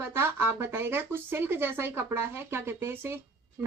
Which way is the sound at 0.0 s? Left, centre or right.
Right.